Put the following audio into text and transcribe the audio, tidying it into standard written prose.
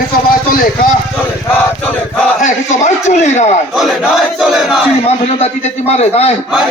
Choba chole kha. Chole kha, chole kha. Hai khe choba chole nai. Chole nai, chole nai. Chini manthai no dati dati mare nai. Mare.